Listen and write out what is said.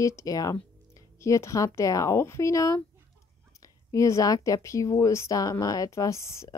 Er. Hier trabt er auch wieder. Wie gesagt, der Pivo ist da immer etwas.